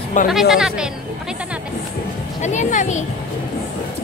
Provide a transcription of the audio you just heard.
Pakita natin. Pakita natin. Ano yan, Mami?